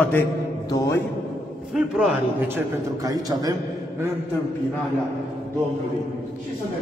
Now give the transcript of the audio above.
De 2 februarie. De ce? Pentru că aici avem întâmpinarea Domnului. Și să ne